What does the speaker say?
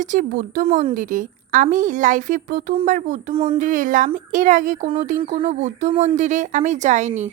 বুদ্ধ মন্দিরে। আমি লাইফে প্রথমবার বুদ্ধ মন্দিরে এলাম। এর আগে কোনো দিন কোনো বুদ্ধ মন্দিরে আমি যাইনি।